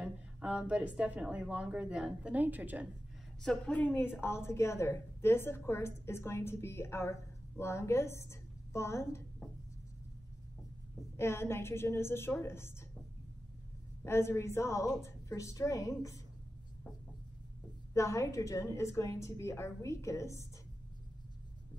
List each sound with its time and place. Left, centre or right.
0.0 s a woman's voice: centre
3.4 s a woman's voice: centre; by 9.2 s left
11.1 s a woman's voice: left
14.0 s a woman's voice: left
17.9 s a woman's voice: left